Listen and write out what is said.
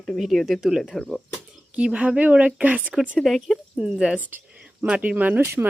একটু ভিডিওতে তুলে ধরবো। কিভাবে ওরা কাজ করছে দেখেন, জাস্ট মাটির মানুষ।